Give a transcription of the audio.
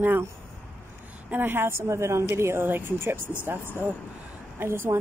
Now. And I have some of it on video, like from trips and stuff, so I just want